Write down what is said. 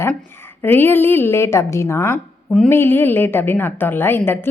Really late அப்படின்னா உண்மையிலேயே late அப்படின்னு அர்த்தம் இல்லை. இந்த இடத்துல.